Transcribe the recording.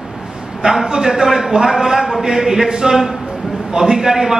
ତାଙ୍କୁ ଯେତେବେଳେ କୁହାଗଲା ଗୋଟିଏ ଇଲେକ୍ସନ ଅଧିକାରୀ।